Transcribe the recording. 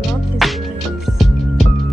Love this place.